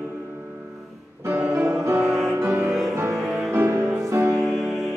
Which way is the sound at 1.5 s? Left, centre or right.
Right.